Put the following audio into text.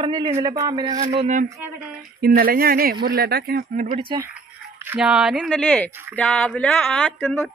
പറഞ്ഞില്ലേ ഇന്നലെ പാമ്പിനെ കണ്ടോന്ന്? ഇന്നലെ ഞാനേ മുരളേട്ടൊക്കെ അങ്ങോട്ട് പിടിച്ച, ഞാൻ ഇന്നലെ രാവിലെ ആ അറ്റം തൊട്ട്.